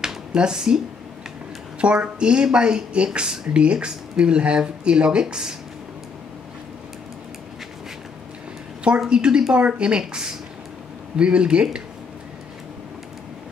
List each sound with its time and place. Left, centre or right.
0.0 s a sound: centre
1.8 s speech: right
9.0 s speech: right